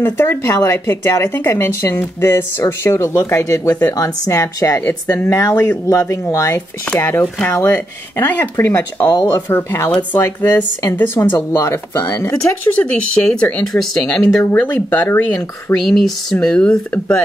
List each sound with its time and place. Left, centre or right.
0.0 s speech: left
4.8 s speech: left
9.0 s speech: left
9.5 s speech: left
13.7 s speech: centre
14.6 s speech: left
15.9 s speech: centre